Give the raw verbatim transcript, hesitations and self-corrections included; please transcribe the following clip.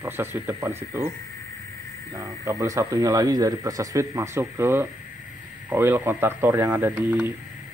Proses switch depan situ. Nah, kabel satunya lagi dari proses switch masuk ke coil kontaktor yang ada di.